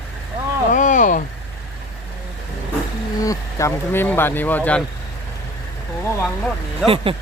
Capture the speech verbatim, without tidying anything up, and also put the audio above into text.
โอ้ อืมจำคือมิมบัดนี้บ่จัน โอ้มาวังรถนี่เนาะ